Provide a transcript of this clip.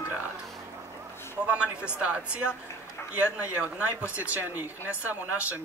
Gradu. Ova manifestacija jedna je od najposjećenijih ne samo u našem